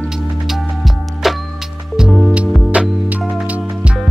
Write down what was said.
(no speech)